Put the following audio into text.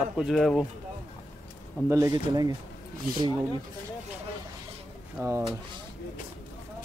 आपको जो है वो अंदर लेके चलेंगे, एंट्री होगी और।